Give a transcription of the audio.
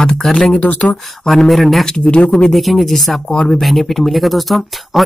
कर लेंगे दोस्तों, और मेरा नेक्स्ट वीडियो को भी देखेंगे जिससे आपको और भी बेनिफिट मिलेगा दोस्तों। और।